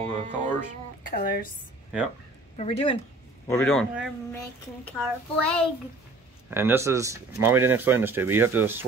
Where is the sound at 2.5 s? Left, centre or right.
Centre.